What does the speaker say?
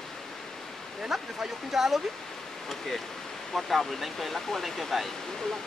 Mais nag dafa yokk njaalo bi. Ok, portable dañ koy lakk wala dañ koy bàyyi? Dañ ko lakk.